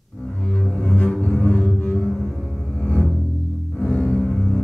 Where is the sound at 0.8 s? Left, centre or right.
Left.